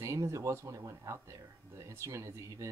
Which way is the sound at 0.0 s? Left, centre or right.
Right.